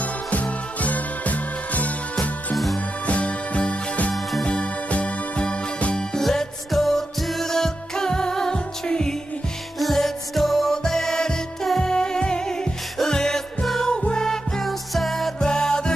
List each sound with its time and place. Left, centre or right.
0.0 s music: left
2.5 s music: centre
3.1 s jingle bell: centre
4.1 s music: centre
4.5 s music: centre